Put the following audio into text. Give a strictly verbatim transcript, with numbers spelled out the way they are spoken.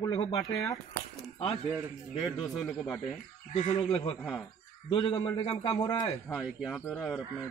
लगभग बांटे हैं आप आज? डेढ़ डेढ़ दो सौ लोग को बांटे हैं। दो सौ लोग लगभग। हाँ। दो जगह मनरेगा में काम हो रहा है। हाँ, एक यहाँ पे हो रहा है और अपने।